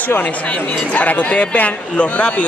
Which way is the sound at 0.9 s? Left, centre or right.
Left.